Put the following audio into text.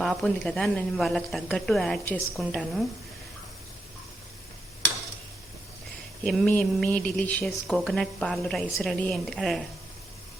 పాప ఉంది కదా, నేను వాళ్ళకి తగ్గట్టు యాడ్ చేసుకుంటాను. Yummy yummy delicious coconut పాలు రైస్ రెడీ అండి.